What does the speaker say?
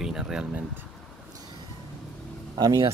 Divina realmente. Amigas.